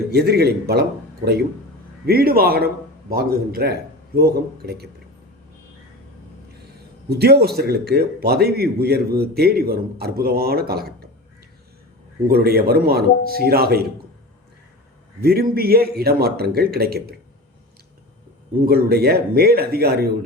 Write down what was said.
எதிரிகளின் பலம் குறையும். வீடு வாகனம் வாங்குகின்ற யோகம் கிடைக்கப்பெறும். உத்தியோகஸ்தர்களுக்கு பதவி உயர்வு தேடி வரும் அற்புதமான காலகட்டம். உங்களுடைய வருமானம் சீராக இருக்கும். விரும்பிய இடமாற்றங்கள் கிடைக்கப்பெறும். உங்களுடைய மேல் அதிகாரியுடைய